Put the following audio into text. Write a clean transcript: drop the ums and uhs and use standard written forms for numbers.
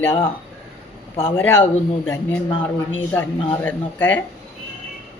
അപ്പം അവരാകുന്നു ധന്യന്മാർ, വിനീതന്മാർ എന്നൊക്കെ.